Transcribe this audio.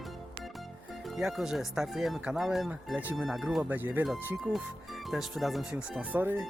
Jako że startujemy kanałem, lecimy na grubo, będzie wiele odcinków, też przydadzą się sponsory.